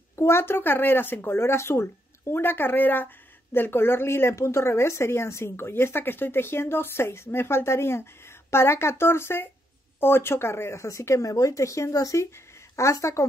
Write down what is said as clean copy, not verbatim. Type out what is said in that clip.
4 carreras en color azul, una carrera del color lila en punto revés serían 5. Y esta que estoy tejiendo, 6. Me faltarían para 14, 8 carreras. Así que me voy tejiendo así hasta